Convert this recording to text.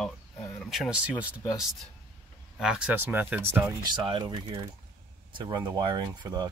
And I'm trying to see what's the best access methods down each side over here to run the wiring for the